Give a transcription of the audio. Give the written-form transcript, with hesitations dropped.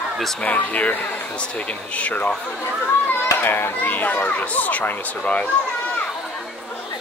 This man here has taken his shirt off, and we are just trying to survive.